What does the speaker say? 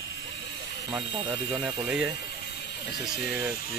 আমাক দাদা দুজনে ক'লেই SSCৰ।